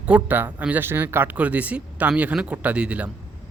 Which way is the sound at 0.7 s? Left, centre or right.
Right.